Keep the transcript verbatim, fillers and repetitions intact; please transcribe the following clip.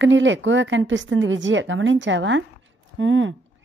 నీలో ఎక్కువగా కనిపిస్తుంది విజయ, గమనించావా?